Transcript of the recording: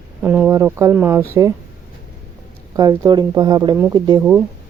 આનો વારો કાલમાં આવશે. કાલ તોડીને પાછા આપણે મૂકી દેવું.